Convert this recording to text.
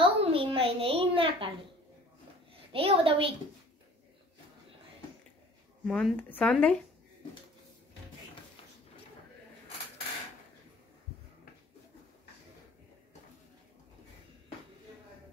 Me, my name is Natalie. Day of the week. Sunday.